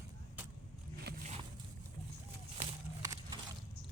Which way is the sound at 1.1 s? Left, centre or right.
Right.